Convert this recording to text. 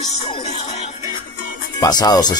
Pasados.